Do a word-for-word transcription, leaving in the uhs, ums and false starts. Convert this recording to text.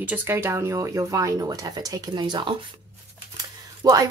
You just go down your, your vine or whatever, taking those off. What I